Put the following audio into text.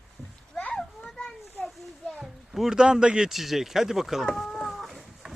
Ben buradan geçeceğim. Buradan da geçecek. Hadi bakalım.